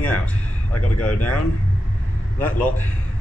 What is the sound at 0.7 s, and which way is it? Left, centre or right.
Speech, left.